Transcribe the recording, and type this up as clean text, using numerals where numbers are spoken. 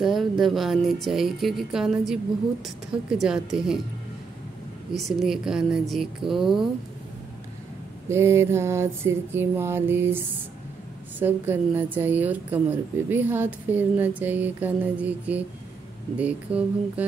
सब दबाने चाहिए, क्योंकि कान्हा जी बहुत थक जाते हैं। इसलिए कान्हा जी को पैर, हाथ, सिर की मालिश सब करना चाहिए और कमर पे भी हाथ फेरना चाहिए कान्हा जी के। देखो अब हम।